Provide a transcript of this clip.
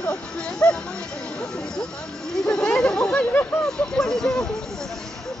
C'est pour ça que je pourquoi les deux?